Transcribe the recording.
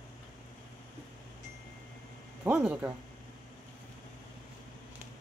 Come on, little girl.